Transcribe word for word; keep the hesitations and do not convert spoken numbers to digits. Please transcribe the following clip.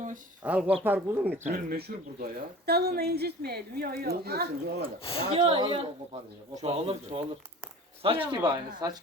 Al kopar kuzum bir tane. Gül meşhur burada ya. Dalını incitmeyelim. Yo yo. Ne diyorsun, ne olacak? Daha çoğalır Yo, yo. o koparınca. Kopar. Çoğalır çoğalır. Saç gibi aynı saç.